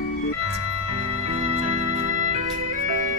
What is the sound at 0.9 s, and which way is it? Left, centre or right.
Music, centre.